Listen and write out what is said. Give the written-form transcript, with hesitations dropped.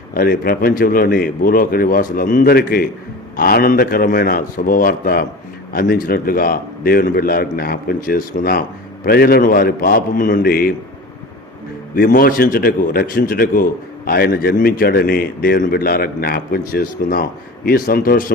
మరి ప్రపంచంలోని భూలోక నివాసులందరికీ ఆనందకరమైన శుభవార్త అందించినట్లుగా దేవుని బిడ్డలారా జ్ఞాపకం చేసుకుందాం. ప్రజలను వారి పాపము నుండి విమోచించుటకు, రక్షించుటకు ఆయన జన్మించాడని దేవుని బిడ్డలారా జ్ఞాపకం చేసుకుందాం. ఈ సంతోషం.